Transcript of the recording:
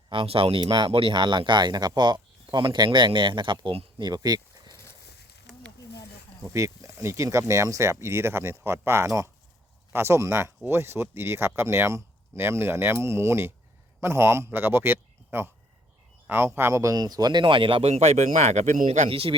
เอาเสาร์นี่มาบริหารร่างกายนะครับเพราะมันแข็งแรงแน่นะครับผมนี่บักพริก บักพริกนี่กินกับแหนมแสบอีดีนะครับนี่ทอดป้าเนาะ ปลาส้มนะโอ้ยสุดอีดีครับกับแหนมแหนมเนื้อแหนมหมูนี่ มันหอมแล้วก็บ่เผ็ดเนาะ เอาพามาเบิงสวนได้น้อยนี่ละเบิงไปเบิงมาก็เป็นหมู่กันชีวิต